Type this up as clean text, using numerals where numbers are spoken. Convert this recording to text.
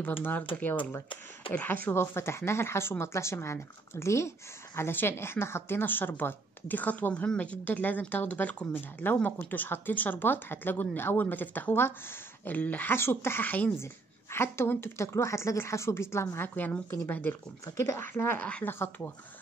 النهارده فيها والله. الحشو هو فتحناها، الحشو ما طلعش معانا ليه؟ علشان إحنا حطينا الشربات. دي خطوة مهمة جدا لازم تاخدوا بالكم منها. لو ما كنتوش حاطين شربات هتلاقوا ان أول ما تفتحوها الحشو بتاعها هينزل، حتى وانتوا بتاكلوها هتلاقي الحشو بيطلع معاكم، يعني ممكن يبهدلكم. فكده أحلى أحلى خطوة.